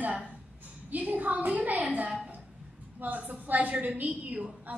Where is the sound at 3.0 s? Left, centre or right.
Right.